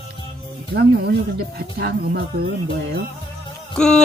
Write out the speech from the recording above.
대왕님 오늘 근데 바탕 음악은 뭐예요? 끝.